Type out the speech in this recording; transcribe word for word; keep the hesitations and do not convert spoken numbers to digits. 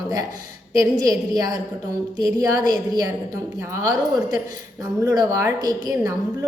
தெரிஞ்ச எதிரியாக இருக்கட்டும், தெரியாத எதிரியாக இருக்கட்டும், யாரோ ஒருத்தர் நம்மளோட வாழ்க்கைக்கு நம்மளோட.